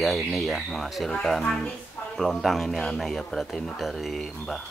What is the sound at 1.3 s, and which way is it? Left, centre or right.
Speech, centre.